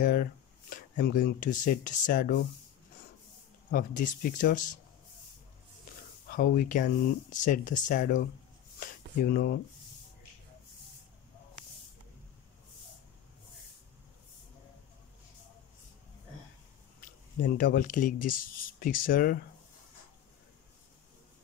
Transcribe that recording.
Here I'm going to set shadow of these pictures. How we can set the shadow, you know. Then double click this picture.